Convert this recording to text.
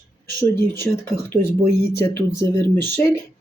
Якщо, дівчатка, хтось боїться тут за вермишель,